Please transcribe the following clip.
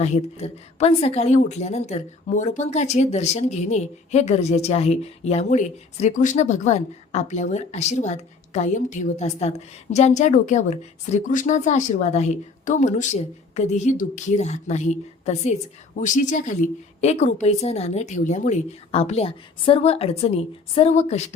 आहेत. पण सकाळी उठल्यानंतर मोरपंखाचे दर्शन घेणे हे गरजेचे आहे. यामुळे श्रीकृष्ण भगवान आपल्यावर आशीर्वाद कायम ठेवत असतात. ज्यांच्या डोक्यावर श्रीकृष्णाचा आशीर्वाद आहे तो मनुष्य कधीही दुःखी राहत नाही. तसेच उशीच्या खाली 1 रुपयाचं नाणं ठेवल्यामुळे आपल्या सर्व अडचणी, सर्व कष्ट.